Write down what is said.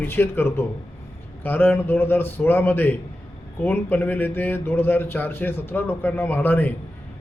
निषेध करतो, कारण 2016मध्ये कोन पनवेल येथे 2417 लोकांना म्हाडाने.